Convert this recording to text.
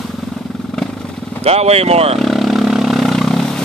That way more.